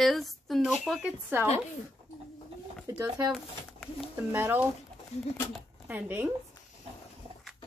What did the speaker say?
Is the notebook itself. It does have the metal endings.